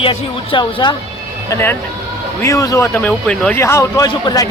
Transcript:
ગયા છીએ ઊંચા ઊંચા અને વ્યૂ જુઓ તમે ઉપરનો. હજી હાવ ટોચ ઉપર.